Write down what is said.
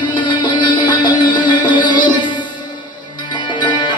(no speech)